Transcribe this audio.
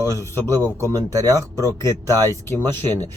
Особливо в коментарях про китайські машини.